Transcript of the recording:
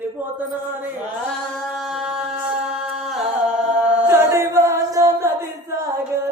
పోతనాని జడివాన నది సాగ.